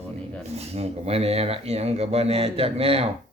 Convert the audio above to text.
นี่ก็ ก็บ่แน่ละ อิหยังก็บ่แน่จักแนว